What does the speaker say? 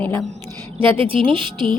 নিলাম, যাতে জিনিসটি।